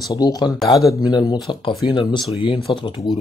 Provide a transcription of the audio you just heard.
صدوقا لعدد من المثقفين المصريين فترة وجوده.